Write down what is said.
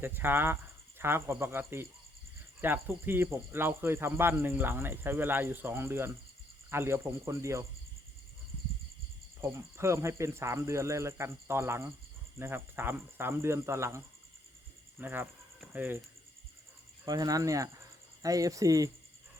จะช้าช้ากว่าปกติ จากทุกที่เราเคยทำบ้านหนึ่งหลังเนี่ยใช้เวลาอยู่2 เดือน อ่ะเหลือผมคนเดียว ผมเพิ่มให้เป็น3 เดือนเลยแล้วกันต่อหลังนะครับ3 เดือนต่อหลัง นะครับเออ เพราะฉะนั้นเนี่ยให้ FC